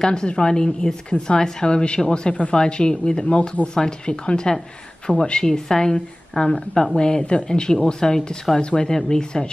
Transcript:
Gunter's writing is concise, however, she also provides you with multiple scientific content for what she is saying, and she also describes where the research